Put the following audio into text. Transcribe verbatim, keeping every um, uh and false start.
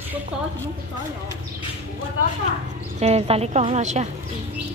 Chị ta lấy con là sao?